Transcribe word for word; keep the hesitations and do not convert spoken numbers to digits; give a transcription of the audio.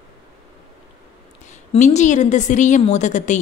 மிஞ்சியிருந்த சிறிய மோதகத்தை.